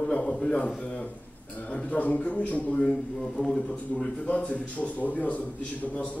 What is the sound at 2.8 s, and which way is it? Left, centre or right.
Speech, centre.